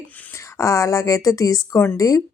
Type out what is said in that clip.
అలాగైతే తీసుకోండి.